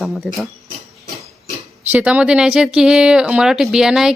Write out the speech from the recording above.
शेतामध्ये तर शेतामध्ये न्यायचे आहेत की हे मराठी बियाणं आहे.